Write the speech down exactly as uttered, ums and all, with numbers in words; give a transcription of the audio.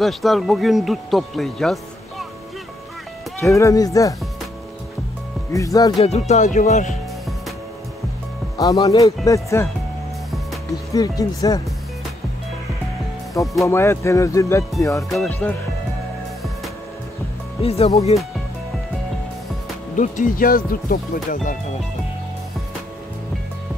Arkadaşlar bugün dut toplayacağız. Çevremizde yüzlerce dut ağacı var. Ama ne hikmetse hiçbir kimse toplamaya tenezzül etmiyor arkadaşlar. Biz de bugün dut yiyeceğiz, dut toplayacağız arkadaşlar.